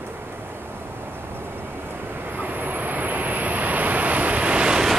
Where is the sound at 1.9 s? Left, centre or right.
Right; by 4.9 s centre.